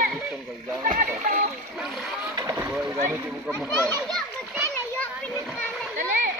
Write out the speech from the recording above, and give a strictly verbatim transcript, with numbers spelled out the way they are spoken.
Gusto kay gamit ka. Wa gamit mo ka mukha. Dali!